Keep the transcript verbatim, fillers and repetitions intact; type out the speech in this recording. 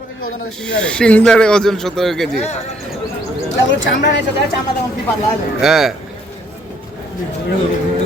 সিংলারে ওজন সতেরো কেজি। চামড়া নেই, চামড়া তেমন কি পাতলা। হ্যাঁ।